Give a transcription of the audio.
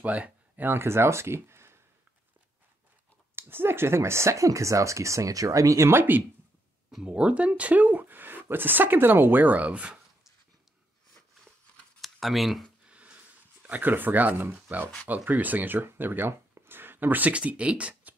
By Alan Kosowski. This is actually, I think, my second Kosowski signature. I mean, it might be more than two, but it's the second that I'm aware of. I mean, I could have forgotten about the previous signature. There we go. Number 68. It's